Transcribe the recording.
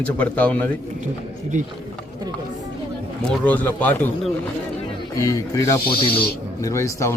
నిర్వహించబడతా ఉన్నది. 3 రోజుల పాటు ఈ క్రీడా పోటీలు నిర్వహిస్తూ.